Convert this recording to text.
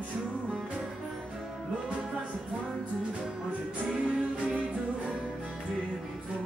Chaud. L'autre se pointe, moi je tire le rideau des métros.